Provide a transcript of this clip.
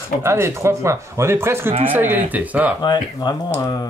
Allez, 3 points. On est presque tous à égalité, ça va. Ouais, vraiment.